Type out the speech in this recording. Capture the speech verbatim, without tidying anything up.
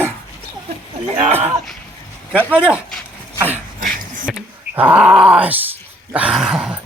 ખેંચવા દે. હાશ.